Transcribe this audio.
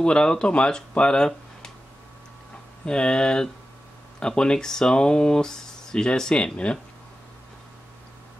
Configurado automático para a conexão GSM, né?